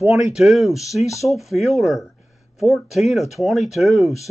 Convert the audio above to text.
22, Cecil Fielder. 14 of 22,